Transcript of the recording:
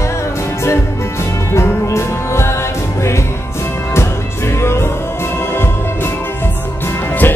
Mountain, moving like a breeze. Country roads.